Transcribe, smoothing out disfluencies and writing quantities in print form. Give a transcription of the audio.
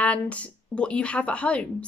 and what you have at home.